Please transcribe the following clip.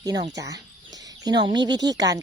พี่น้องจ๋า พี่น้องมีวิธีการ